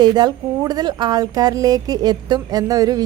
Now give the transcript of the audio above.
ചെയ്താൽ കൂടുതൽ ആൾക്കാരിലേക്ക് എത്തും എന്നൊരു.